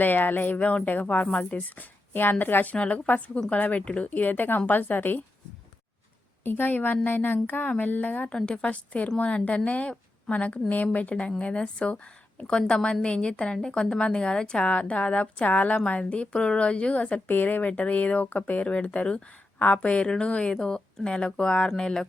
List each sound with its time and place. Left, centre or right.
0.0 s speech: left
6.4 s speech: left
8.3 s a woman's voice: centre